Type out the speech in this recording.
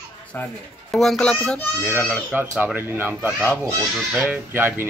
साबिर। हुआ अंकल आपके साथ? मेरा लड़का साबर अली नाम का था, वो होटल पे चाय पीने।